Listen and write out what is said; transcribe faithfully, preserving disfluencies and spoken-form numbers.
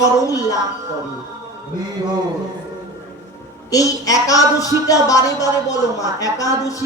চরণ লাভ করে। এই একাদশীটা বারে বারে বলো মা, একাদশী।